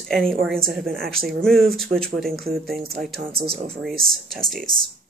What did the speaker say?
Any organs that have been actually removed, which would include things like tonsils, ovaries, testes.